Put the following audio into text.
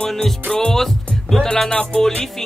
Mănânci prost, du-te la Napoli.